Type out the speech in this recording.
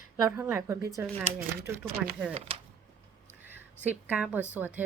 เราทั้งหลายควรพิจารณาอย่างนี้ทุกๆ วันเถิด 19 บทสวดเท